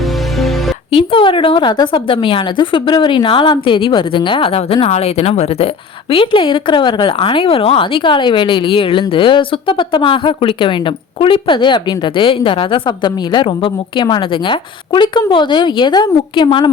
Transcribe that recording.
இந்த வருடம் ரத சப்தமியானது பிப்ரவரி 4ஆம் தேதி வருதுங்க. அதாவது நாளைய தினம் வருது. வீட்டில் இருக்கிறவர்கள் அனைவரும் அதிகாலை வேளையிலேயே எழுந்து சுத்தபத்தமாக குளிக்க வேண்டும். குளிப்பது அப்படின்றது இந்த ரத சப்தமியில ரொம்ப முக்கியமானதுங்க. குளிக்கும் போது எதை முக்கியமான